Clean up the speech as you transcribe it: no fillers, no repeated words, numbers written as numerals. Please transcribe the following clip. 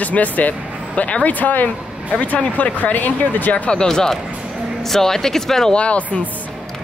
Just missed it. But every time you put a credit in here, the jackpot goes up. So I think it's been a while since.